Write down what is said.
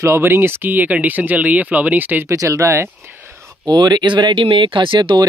Flowering इसकी ये condition चल रही है, फ्लावरिंग स्टेज पे चल रहा है। और इस वैरायटी में एक खासियत और